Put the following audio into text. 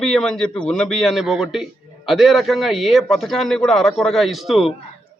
బియ్యం అని చెప్పి ఉన్న బియ్యాన్ని పోగొట్టి, అదే రకంగా ఏ పథకాన్ని కూడా అరకొరగా ఇస్తూ.